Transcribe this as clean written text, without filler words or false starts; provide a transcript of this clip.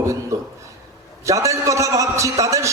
গোবিন্দ। যাদের কথা ভাবছি তাদের।